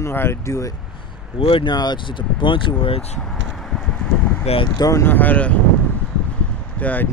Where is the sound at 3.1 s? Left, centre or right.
Centre; by 4.4 s left.